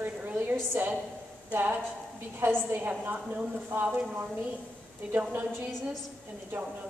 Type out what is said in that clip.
Heard earlier said that because they have not known the Father nor me. They don't know Jesus and they don't know